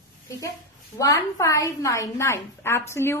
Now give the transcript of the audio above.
ठीक है, 1599 एब्सोल्यूट।